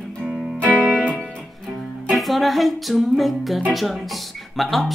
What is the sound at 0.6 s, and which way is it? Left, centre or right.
Music, left.